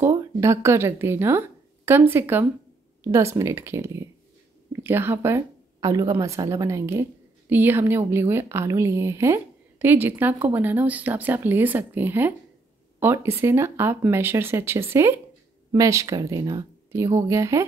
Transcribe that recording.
को ढक कर रख देना कम से कम 10 मिनट के लिए। यहाँ पर आलू का मसाला बनाएंगे। तो ये हमने उबले हुए आलू लिए हैं, तो ये जितना आपको बनाना उस हिसाब से आप ले सकते हैं। और इसे ना आप मैशर से अच्छे से मैश कर देना। तो ये हो गया है।